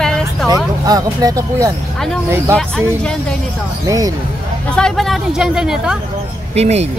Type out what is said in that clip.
Peres to? Kompleto po yan. May vaccine. Anong gender nito? Male. Nasabi ba natin gender nito? Female.